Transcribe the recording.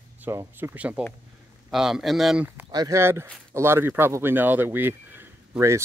So super simple. And then I've had, a lot of you probably know that we raise